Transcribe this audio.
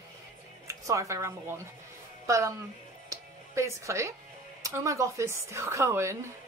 Sorry if I ramble on. But basically, OMGoth is still going.